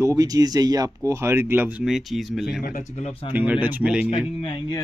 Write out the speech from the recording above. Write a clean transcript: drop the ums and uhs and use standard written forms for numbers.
जो भी चीज़ चाहिए आपको हर ग्लव्स में चीज़ मिलने वाली। Finger touch gloves आने वाले हैं, finger touch मिलेंगे। पैकिंग में आएंगे।